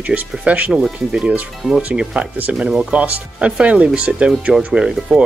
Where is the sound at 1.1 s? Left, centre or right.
Centre.